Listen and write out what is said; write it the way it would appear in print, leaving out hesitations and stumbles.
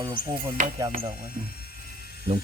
หลวงปู่เพิ่นบ่จำดอกมัน หลวง